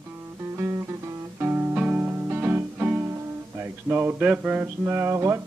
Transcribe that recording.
Makes no difference now what